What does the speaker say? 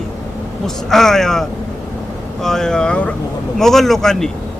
मोगल लोकांनी.